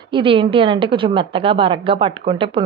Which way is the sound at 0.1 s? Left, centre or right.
Right.